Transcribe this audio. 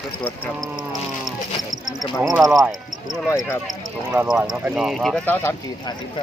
สดๆ ครับ มันกำลัง ถุงละ 100 ถุงละ 100 ครับ ถุงละ 100 เนาะ อันนี้ พี่น้องเนาะ ขีดละ 23 ขีด 50 คร